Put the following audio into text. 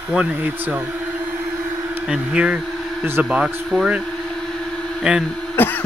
1 8 cell. And here is the box for it. And